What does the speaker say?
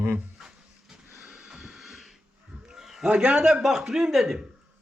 Ha gene de baktırayım dedim.